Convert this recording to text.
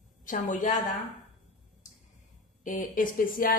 Chamoyada, especial.